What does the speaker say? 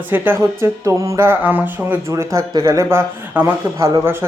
সেটা হচ্ছে তোমরা আমার সঙ্গে জুড়ে থাকতে গেলে বা আমাকে ভালোবাসা।